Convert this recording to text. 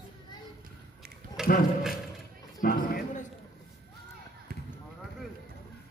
Basket.